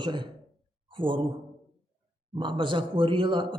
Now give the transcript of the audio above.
Хвору. Мама захворіла.